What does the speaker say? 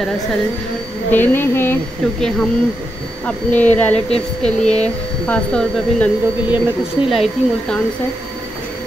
दरअसल देने हैं, क्योंकि हम अपने रिलेटिव्स के लिए, ख़ास तौर पर अपनी नंदों के लिए मैं कुछ नहीं लाई थी मुल्तान से।